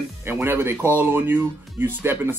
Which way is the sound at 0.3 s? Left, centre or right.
Right.